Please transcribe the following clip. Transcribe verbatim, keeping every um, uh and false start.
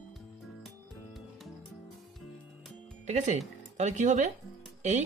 ঠিক আছে? তাহলে কি হবে? এই।